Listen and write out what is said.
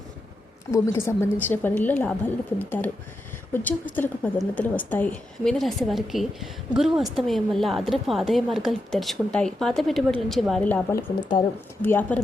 భూమికి సంబంధించిన పనుల్లో లాభాలను పొందుతారు. ఉద్యోగస్తులకు పదోన్నతులు వస్తాయి. మీనరాశి వారికి గురువు అస్తమయం వల్ల అదనపు ఆదాయ మార్గాలు తెరుచుకుంటాయి. పాత పెట్టుబడుల నుంచి భారీ లాభాలు పొందుతారు. వ్యాపార.